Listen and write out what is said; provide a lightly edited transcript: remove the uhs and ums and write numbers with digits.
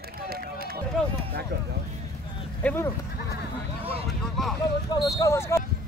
Back up, y'all. Hey, Ludo. Let's go, let's go, let's go, let's go.